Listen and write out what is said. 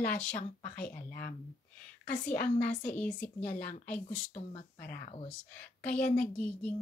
Wala siyang pakialam. Kasi ang nasa isip niya lang ay gustong magparaos. Kaya nagiging